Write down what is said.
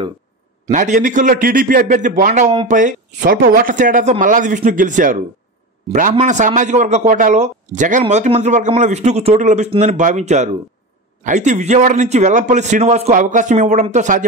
నాటి ఎన్నికల్లో టీడీపీ అభ్యర్థి బోండా ఉమపై స్వల్ప ఓట్ల తేడాతో మల్లాది విష్ణు గెలిచారు. బ్రాహ్మణ సామాజిక వర్గ కోటాలో జగన్ మొదటి మంత్రివర్గంలో విష్ణుకు చోటు లభిస్తుందని భావించారు. అయితే విజయవాడ నుంచి వెల్లంపల్లి శ్రీనివాస్కు అవకాశం ఇవ్వడంతో సాధ్యపడింది.